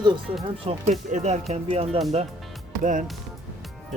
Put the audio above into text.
Dostlar, hem sohbet ederken bir yandan da ben